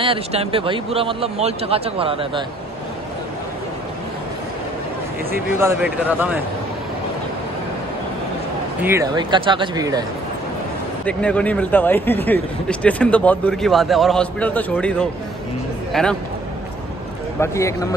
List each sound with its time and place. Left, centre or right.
0.0 s speech: centre
5.3 s speech: centre
8.8 s speech: centre
11.1 s speech: centre
17.4 s speech: centre